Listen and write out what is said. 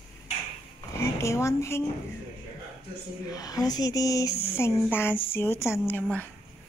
睇下幾溫馨，好似啲聖誕小鎮咁啊！